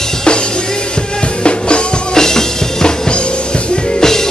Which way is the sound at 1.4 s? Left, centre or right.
Left.